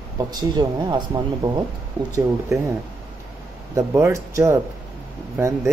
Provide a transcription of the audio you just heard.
पक्षी जो हैं आसमान में बहुत ऊंचे उड़ते हैं। The birds chirp when they